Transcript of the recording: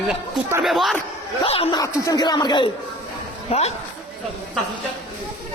কুত্তার ব্যবহার। হ্যাঁ, আপনার হাত তুলছেন কেন আমার গায়ে? হ্যাঁ।